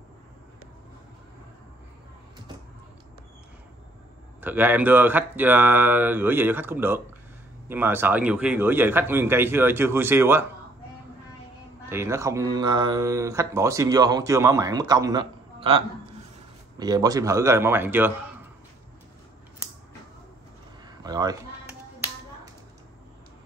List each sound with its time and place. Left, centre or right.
4.4 s speech: centre
11.9 s speech: centre
21.0 s a sound: centre